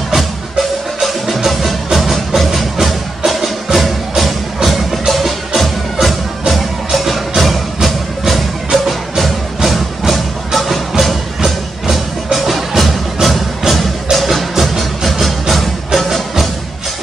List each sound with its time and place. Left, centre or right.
0.1 s music: centre
6.4 s music: centre
15.1 s music: centre